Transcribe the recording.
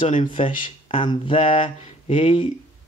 Stunning fish, and there he